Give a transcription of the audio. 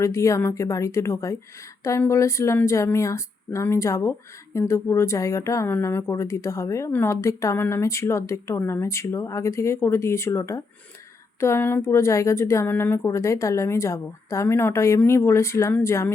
দিয়ে আমাকে বাড়িতে ঢোকায়। তো আমি বলেছিলাম যে আমি যাব, কিন্তু পুরো জায়গাটা আমার নামে করে দিতে হবে। মানে অর্ধেকটা আমার নামে ছিল, অর্ধেকটা ওর নামে ছিল, আগে থেকেই করে দিয়েছিল ওটা। তো আমি বললাম পুরো জায়গা যদি আমার নামে করে দেয় তাহলে আমি যাব। তা আমি না ওটা এমনি বলেছিলাম যে আমি।